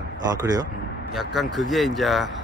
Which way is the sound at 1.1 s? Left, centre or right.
Centre.